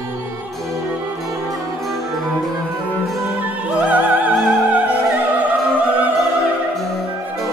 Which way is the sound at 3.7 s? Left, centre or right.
Centre.